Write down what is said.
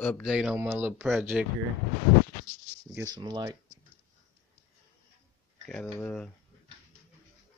Update on my little project here. Get some light. Got a little.